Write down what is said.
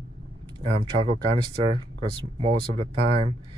charcoal canister, because most of the time